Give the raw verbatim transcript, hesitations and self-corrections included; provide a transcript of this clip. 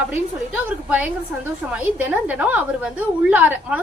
அப்படின்னு சொல்லிட்டு அவருக்கு பயங்கர சந்தோஷமாயி தினம் தினம் அவர் வந்து உள்ளார.